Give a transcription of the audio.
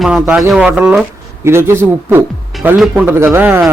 మనం తాగే వాటర్లో ఇది వచ్చేసి ఉప్పు, కల్లుప్పు ఉంటుంది కదా.